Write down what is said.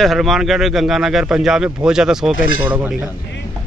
हनुमानगढ़, गंगानगर, पंजाब में बहुत ज़्यादा शौक है इन घोड़ा घोड़ी का।